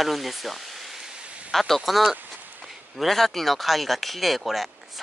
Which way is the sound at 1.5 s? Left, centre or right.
Centre.